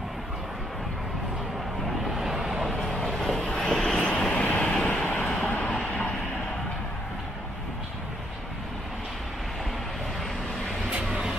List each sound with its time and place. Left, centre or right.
2.0 s vehicle: centre
3.3 s vehicle: centre
4.3 s vehicle: left
5.4 s train: left
11.1 s vehicle: centre